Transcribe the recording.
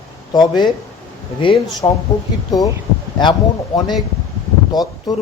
তবে রেল সম্পর্কিত এমন অনেক তথ্য।